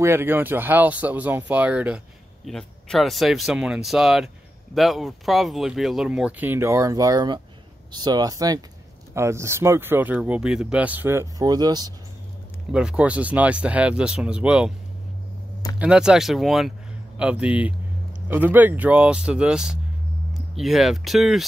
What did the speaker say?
We had to go into a house that was on fire to, you know, try to save someone inside. That would probably be a little more keen to our environment. So I think the SmokeFilter will be the best fit for this. But of course, it's nice to have this one as well. And that's actually one of the big draws to this. You have two